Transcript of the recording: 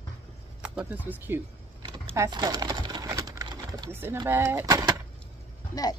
But this was cute. Pastel. Put this in the bag. Next.